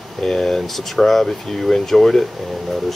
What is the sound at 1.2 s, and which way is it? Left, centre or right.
Speech, centre.